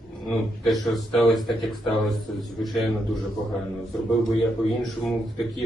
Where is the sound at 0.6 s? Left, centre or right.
Centre.